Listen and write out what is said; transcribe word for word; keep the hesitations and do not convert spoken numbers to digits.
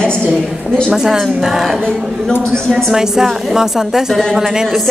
Ma saan, ma ei saa, ma saan tõestada, et ma olen entusiastlik.